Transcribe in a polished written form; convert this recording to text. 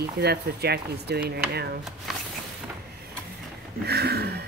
Because that's what Jackie's doing right now.